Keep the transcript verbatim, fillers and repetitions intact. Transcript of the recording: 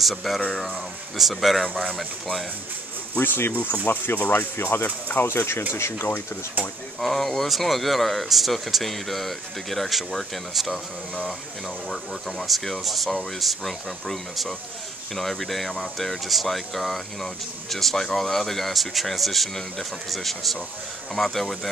It's a better, um, this is a better environment to play in. Recently, you moved from left field to right field. How that, how's that transition going to this point? Uh, well, it's going good. I still continue to, to get extra work in and stuff, and uh, you know, work work on my skills. There's always room for improvement. So, you know, every day I'm out there just like uh, you know, just like all the other guys who transition into different positions. So I'm out there with them.